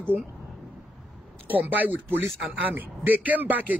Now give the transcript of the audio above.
Combined with police and army. They came back again.